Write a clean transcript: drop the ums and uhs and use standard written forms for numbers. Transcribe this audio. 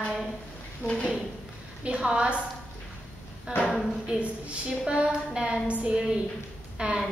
Movie because it's cheaper than series and.